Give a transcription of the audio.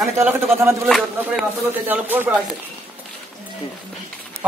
আমি তেওঁলোকৰ কথা পাতিবলৈ যত্ন কৰিম। আচলতে তেওঁলোক ক'ৰ পৰা আহিছে?